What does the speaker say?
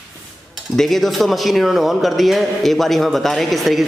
देखिए दोस्तों, मशीन इन्होंने ऑन कर दी है। एक बार ही हमें बता रहे हैं किस तरीके से।